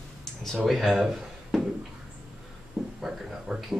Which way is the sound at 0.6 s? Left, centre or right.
Centre.